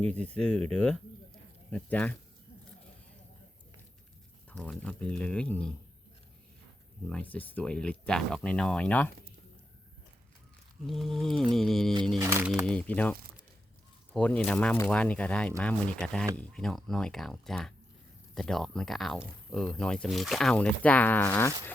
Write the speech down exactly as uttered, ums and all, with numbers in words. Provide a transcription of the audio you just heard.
อยู่ซื่อๆเด้อ นะจ๊ะ ถอนเอาไปเลยนี่ ไม้สวยๆเลยจ้าดอกน้อยๆเนาะ นี่นี่นี่นี่นี่นี่นี่พี่น้อง พ้นนี่นะมาเมื่อวานนี่ก็ได้มามื้อนี้ก็ได้อีกพี่น้องน้อยก็เอาจ้า แต่ดอกมันก็เอา เออน้อยจะมีก็เอานะจ๊ะ